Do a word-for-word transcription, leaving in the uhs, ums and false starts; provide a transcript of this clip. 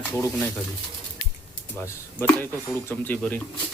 થોડુંક નહીં ખાધું, બસ બતાવી તો થોડુંક ચમચી ભરી.